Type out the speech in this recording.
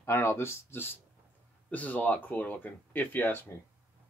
I don't know, this is a lot cooler looking, if you ask me.